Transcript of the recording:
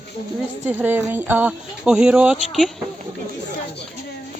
200 гривень. А огірочки? 50 гривень.